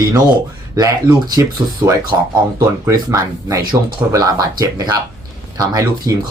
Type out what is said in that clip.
โน่และลูกชิปสุดสวยของอองตวนกริสมันในช่วงทดเวลาบาดเจ็บนะครับทำให้ลูกทีม